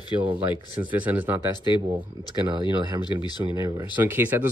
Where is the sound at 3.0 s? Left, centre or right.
Centre.